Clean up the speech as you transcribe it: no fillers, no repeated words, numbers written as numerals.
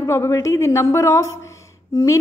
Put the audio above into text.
Probability, the number of.